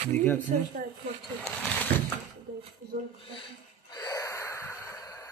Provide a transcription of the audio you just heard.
Нигоҳ кунед.